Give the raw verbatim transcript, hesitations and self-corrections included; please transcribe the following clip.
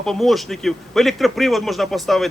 Помощників, електропривод можна поставити.